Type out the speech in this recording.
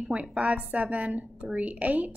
0.5738.